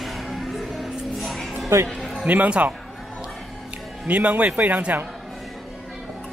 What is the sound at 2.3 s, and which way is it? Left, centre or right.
Speech, right.